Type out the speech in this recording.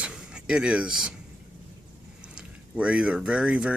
It is, we're either very, very